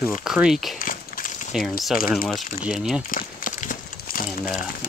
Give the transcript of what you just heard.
To a creek here in southern West Virginia, and